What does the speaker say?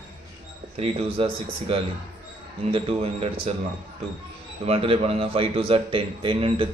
3 2 are 6 காலி. இந்த 2 இங்கே அடிச்சிடலாம். 2 இது மல்டிப்ளை பண்ணுங்கள். 5 2 are 10, 10 into.